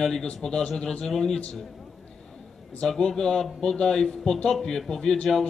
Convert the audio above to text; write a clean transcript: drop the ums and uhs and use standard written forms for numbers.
Gospodarze, drodzy rolnicy. Zagłoba bodaj w Potopie powiedział,